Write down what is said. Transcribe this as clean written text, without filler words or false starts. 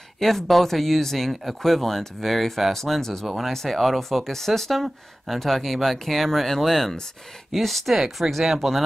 If both are using equivalent very fast lenses. But when I say autofocus system, I'm talking about camera and lens. You stick, for example, the